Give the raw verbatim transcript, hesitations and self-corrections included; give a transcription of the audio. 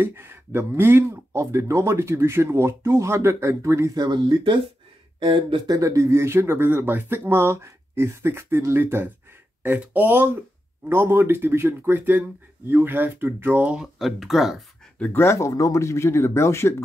The mean of the normal distribution was two hundred twenty-seven liters, and the standard deviation represented by sigma is sixteen liters. As all normal distribution question, you have to draw a graph. The graph of normal distribution is a bell-shaped.